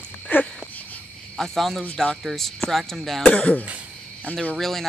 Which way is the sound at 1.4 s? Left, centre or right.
Centre.